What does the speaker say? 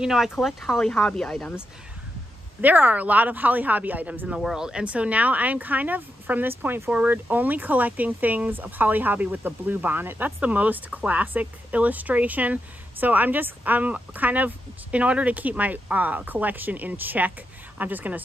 You know, I collect Holly Hobbie items. There are a lot of Holly Hobbie items in the world. And so now I'm kind of, from this point forward, only collecting things of Holly Hobbie with the blue bonnet. That's the most classic illustration. So I'm kind of, in order to keep my collection in check, I'm just gonna